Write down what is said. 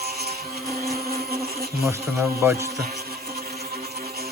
Можете бачити.